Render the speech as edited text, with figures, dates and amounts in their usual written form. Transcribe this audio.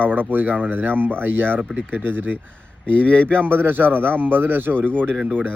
അവിടെ പോയി കാണാൻ അതിന് 5000 റുപ്യ ടിക്കറ്റ് വെച്ചിട്ട് VVIP 50 ലക്ഷം. അത് 50 ലക്ഷം, 1 കോടി 2 കോടി.